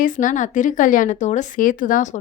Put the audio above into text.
டேஸ்னால் நான் திருக்கல்யாணத்தோடு சேர்த்து தான்.